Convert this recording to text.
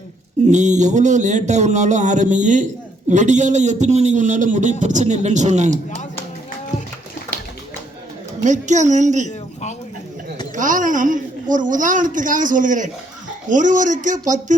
நீ எவ்வளோ லேட்டாக உன்னாலும் ஆரம்பிங்கி, வெடிகாலம் எத்தனை மணிக்கு உன்னாலும் முடிய பிரச்சனை இல்லைன்னு சொன்னாங்க. மிக்க நன்றி. காரணம், ஒரு உதாரணத்துக்காக சொல்கிறேன். ஒருவருக்கு 10.